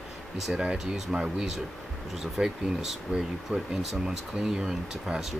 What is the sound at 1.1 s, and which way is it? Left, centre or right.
Speech, centre.